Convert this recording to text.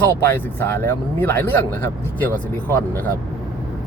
เข้าไปศึกษาแล้วมันมีหลายเรื่องนะครับ ที่เกี่ยวกับซิลิคอนนะครับ